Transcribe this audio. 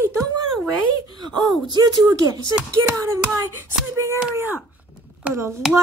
Don't run away. Oh, it's you two again. I said get out of my sleeping area. For the love.